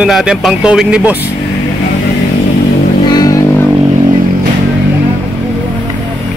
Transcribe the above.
Natin pang towing ni boss.